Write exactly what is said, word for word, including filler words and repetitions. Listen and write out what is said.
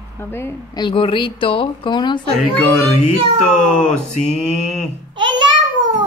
A ver, el gorrito, ¿cómo no sabe? El gorrito, sí. El árbol.